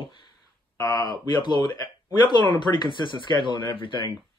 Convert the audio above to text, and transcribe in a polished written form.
We upload on a pretty consistent schedule and everything.